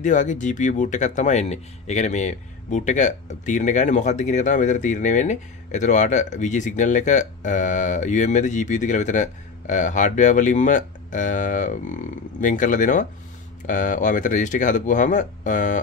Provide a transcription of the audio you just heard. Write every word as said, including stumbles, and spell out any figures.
ඔයාගේ G P U boot එකක් තමයි එන්නේ. ඒ කියන්නේ මේ බූට් එක තීරණය කරන්නේ මොකද්ද කියන එක තමයි මෙතන තීරණය වෙන්නේ. ඒතර ඔයාට V G A signal එක U M A the G P U ද කියලා මෙතන හාඩ්වෙයාර් වලින්ම වෙන් කරලා දෙනවා. ඔයා මෙතන රෙජිස්ටර් එක හදපුවාම.